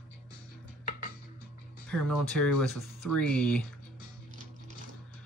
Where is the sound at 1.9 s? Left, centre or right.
Centre.